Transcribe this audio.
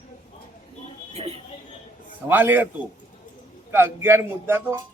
સવાલ એ હતો કે 11 મુદ્દા તો.